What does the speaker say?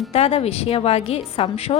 ಮುಂತಾದ ವಿಷಯವಾಗಿ.